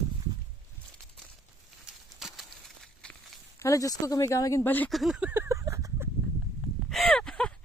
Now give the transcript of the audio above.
Hala, Diyos ko, gamay-gamay, ginbalik ko na.